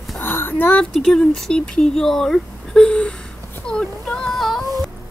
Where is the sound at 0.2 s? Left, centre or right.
Left.